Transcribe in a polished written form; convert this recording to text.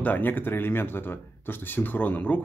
Да, некоторые элементы вот этого, то, что синхроном рук.